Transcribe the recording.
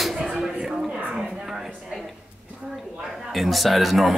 Inside is normal.